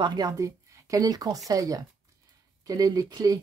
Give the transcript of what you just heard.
Va regarder quel est le conseil, quelles sont les clés.